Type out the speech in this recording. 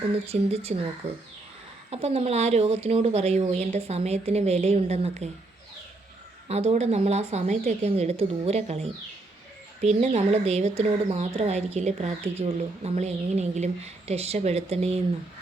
ഒന്ന് ചിന്തിച്ച് നോക്ക്. അപ്പം നമ്മൾ ആ രോഗത്തിനോട് പറയുമോ എൻ്റെ സമയത്തിന് വിലയുണ്ടെന്നൊക്കെ? അതോടെ നമ്മൾ ആ സമയത്തെയൊക്കെ അങ്ങ് എടുത്ത് ദൂരെ കളയും. പിന്നെ നമ്മൾ ദൈവത്തിനോട് മാത്രമായിരിക്കില്ലേ പ്രാർത്ഥിക്കുകയുള്ളൂ, നമ്മളെ എങ്ങനെയെങ്കിലും രക്ഷപ്പെടുത്തണേന്ന്.